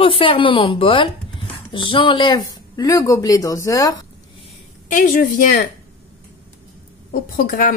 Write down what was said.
Referme mon bol, j'enlève le gobelet doseur et je viens au programme.